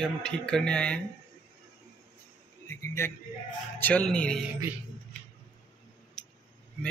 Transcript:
हम ठीक करने आए हैं, लेकिन क्या चल नहीं रही है अभी।